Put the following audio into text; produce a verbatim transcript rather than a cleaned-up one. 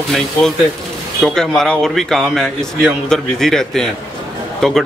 नहीं खोलते क्योंकि हमारा और भी काम है, इसलिए हम उधर बिज़ी रहते हैं। तो।